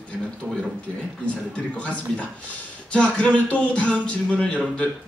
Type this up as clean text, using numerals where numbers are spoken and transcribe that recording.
되면 또 여러분께 인사를 드릴 것 같습니다. 자, 그러면 또 다음 질문을 여러분들.